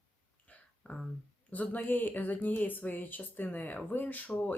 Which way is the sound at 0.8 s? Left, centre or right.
Left.